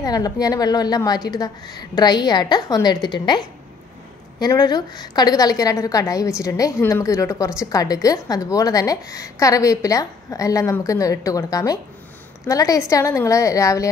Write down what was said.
കണ്ടപ്പോൾ ഞാൻ വെള്ളമെല്ലാം മാറ്റിയിട്ട് ഡ്രൈ ആയിട്ട് ഒന്ന് എടുത്തിട്ടുണ്ടേ. ഞാനിവിടെ ഒരു കടുക് തളിക്കാനായിട്ടൊരു കടായി വെച്ചിട്ടുണ്ട്. ഇനി നമുക്കിതിലോട്ട് കുറച്ച് കടുക്, അതുപോലെ തന്നെ കറിവേപ്പില എല്ലാം നമുക്ക് ഇട്ട് കൊടുക്കാമേ. നല്ല ടേസ്റ്റാണ്. നിങ്ങൾ രാവിലെ.